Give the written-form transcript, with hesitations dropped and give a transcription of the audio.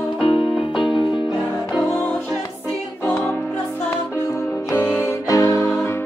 Дороже всего прославлю имя.